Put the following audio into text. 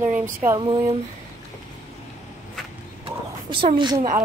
Their name's Scout and William. For some reason, I'm out